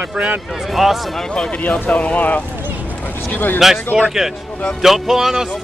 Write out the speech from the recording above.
My friend. It was awesome. I haven't caught a good yellowtail in a while. Nice forkage. Don't pull on those.